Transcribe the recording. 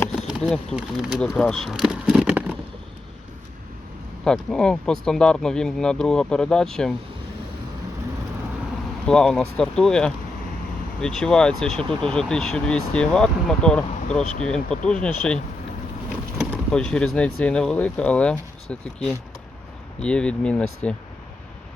Сюди, тут їй буде краще. Так, ну, по стандартну вімкнена друга передача. Плавно стартує. Відчувається, що тут уже 1200 Вт мотор, трошки він потужніший. Хоч різниця і невелика, але все-таки є відмінності.